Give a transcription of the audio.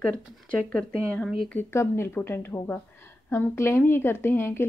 Check करते हैं हम ये कि कब निलपोटेंट होगा। हम क्लेम ये करते हैं कि